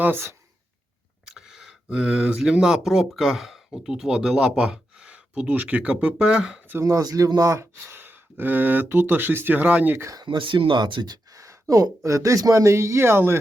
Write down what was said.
Нас злівна пробка, отут де лапа подушки КПП, це в нас злівна. Тут шестигранник на 17. Ну, десь в мене і є, але.